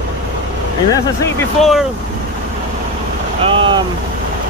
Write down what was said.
And as I said before,